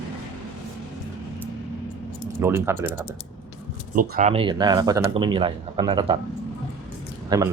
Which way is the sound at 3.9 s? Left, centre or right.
Right.